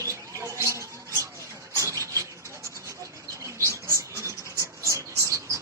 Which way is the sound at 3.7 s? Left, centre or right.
Right.